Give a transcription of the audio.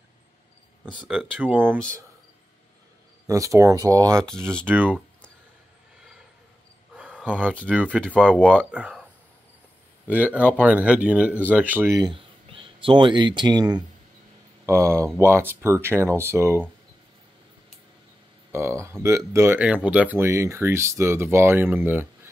That's at 2 ohms. That's 4 ohms, so I'll have to just do, I'll have to do 55 watt. The Alpine head unit is actually, it's only 18 watts per channel, so the amp will definitely increase the volume and the